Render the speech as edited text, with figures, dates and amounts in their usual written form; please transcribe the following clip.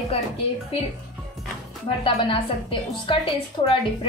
करके फिर भरता बना सकते हैं, उसका टेस्ट थोड़ा डिफरेंट।